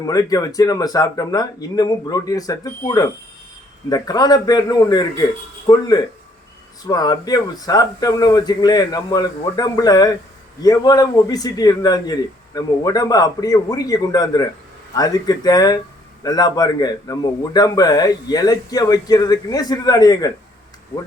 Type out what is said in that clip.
முளைக்க வச்சு நம்ம சாப்பிட்டோம்னா இன்னமும் புரோட்டீன் சத்து கூடும். இந்த காணப்பேர்னு ஒன்று இருக்குது, கொள்ளு. சும்மா அப்படியே சாப்பிட்டோம்னு வச்சுங்களேன், நம்மளுக்கு உடம்புல எவ்வளவு ஒபிசிட்டி இருந்தாலும் சரி, நம்ம உடம்பை அப்படியே உருக்கி கொண்டாந்துரும். அதுக்குத்தான் நல்லா பாருங்க, நம்ம உடம்பை இளைக்க வைக்கிறதுக்குன்னே சிறுதானியங்கள்.